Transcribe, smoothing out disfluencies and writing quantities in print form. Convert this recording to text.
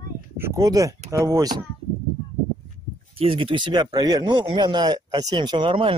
Шкода А8. Есть, говорит, у себя проверь. Ну, у меня на А7 все нормально.